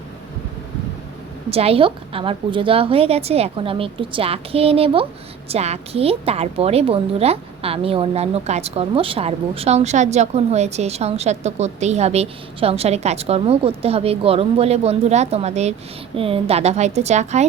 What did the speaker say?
যাই হোক, আমার পুজো দেওয়া হয়ে গেছে, এখন আমি একটু চা খেয়ে নেব। চা খেয়ে তারপরে বন্ধুরা আমি অন্যান্য কাজকর্ম সারবো। সংসার যখন হয়েছে সংসার তো করতেই হবে, সংসারে কাজকর্মও করতে হবে। গরম বলে বন্ধুরা তোমাদের দাদাভাই তো চা খায়।